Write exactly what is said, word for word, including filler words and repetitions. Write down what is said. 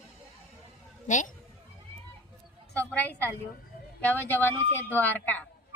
ને સરપ્રાઈઝ આલ્યું કે હવે જવાનું છે દ્વારકા.